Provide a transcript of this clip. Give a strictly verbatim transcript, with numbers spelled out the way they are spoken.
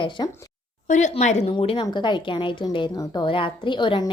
ശേഷം ഒരു മരുന്നും കൂടി നമുക്ക് കഴിക്കാനായിട്ടുണ്ടായിരുന്നു കേട്ടോ. രാത്രി ഒരെണ്ണം.